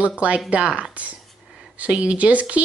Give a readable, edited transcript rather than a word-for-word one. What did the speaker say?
Look like dots. So you just keep